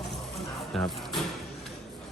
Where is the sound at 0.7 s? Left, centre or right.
Centre.